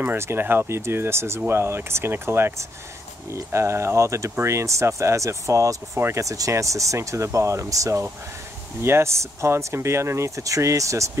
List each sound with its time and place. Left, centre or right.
0.0 s speech: right